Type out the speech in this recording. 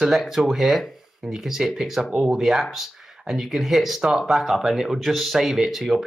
Select all here, and you can see it picks up all the apps, and you can hit start backup and it will just save it to your